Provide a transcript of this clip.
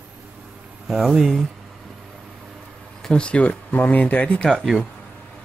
Allie, come see what Mommy and Daddy got you.